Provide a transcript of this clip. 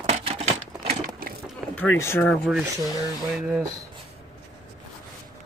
I'm pretty sure everybody this.